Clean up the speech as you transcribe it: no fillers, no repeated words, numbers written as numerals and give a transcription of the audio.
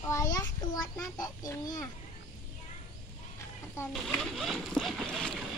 Wayah tuatna tek tinia.